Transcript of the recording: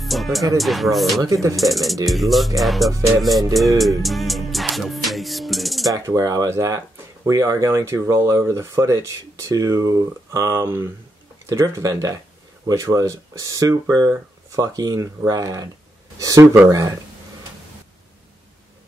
Look at it just rolling. Look at the fitment, dude. Look at the fitment, dude. Back to where I was at. We are going to roll over the footage to the drift event day, which was super fucking rad. Super rad.